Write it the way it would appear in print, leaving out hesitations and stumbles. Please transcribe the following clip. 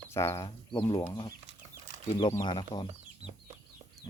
สาลมหลวงนะครับ ปืนลมมหานครนะครับ